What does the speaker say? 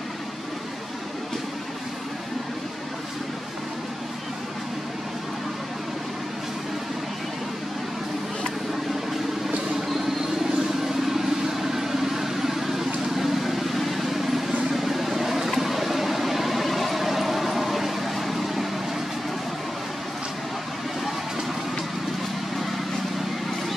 (no speech)